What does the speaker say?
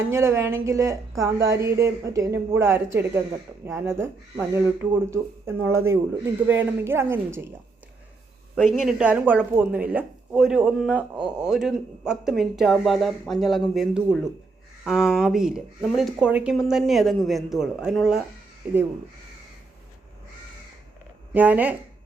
മഞ്ഞൾ വേണമെങ്കിൽ കാന്താരിയുടെയും മറ്റേതിന്റെയും കൂടെ അരച്ചെടുക്കാൻ കിട്ടും. ഞാനത് മഞ്ഞളിട്ട് കൊടുത്തു എന്നുള്ളതേ ഉള്ളൂ. നിങ്ങൾക്ക് വേണമെങ്കിൽ അങ്ങനെയും ചെയ്യാം. അപ്പോൾ ഇങ്ങനെ ഇട്ടാലും കുഴപ്പമൊന്നുമില്ല. ഒരു 10 മിനിറ്റ് ആകുമ്പോൾ അത് മഞ്ഞളങ്ങ് വെന്തുകൊള്ളും. ആ ആവിയിൽ നമ്മളിത് കുഴയ്ക്കുമ്പം തന്നെ അതങ്ങ് വെന്തുകൊള്ളും. അതിനുള്ള ഇതേ ഉള്ളൂ. ഞാൻ.